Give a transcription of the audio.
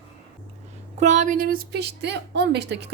Kurabiyelerimiz pişti. 15 dakika.